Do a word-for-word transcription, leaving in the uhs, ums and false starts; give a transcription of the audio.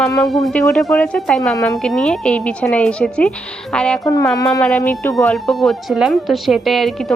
মাম্মাম ঘুম থেকে উঠে পড়েছে, তাই মাম্মামকে নিয়ে এই বিছানায় এসেছি। আর এখন মাম্মাম আর আমি একটু গল্প করছিলাম, তো সেটাই আর কি।